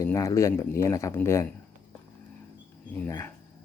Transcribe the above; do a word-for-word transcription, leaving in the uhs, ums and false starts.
เป็นหน้าเลื่อนแบบนี้นะครับเพื่อนๆนี่นะ